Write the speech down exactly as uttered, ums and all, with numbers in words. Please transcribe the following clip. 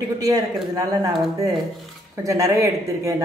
குட்டி குட்டியாக இருக்கிறதுனால நான் வந்து கொஞ்சம் நிறைய எடுத்திருக்கேன்.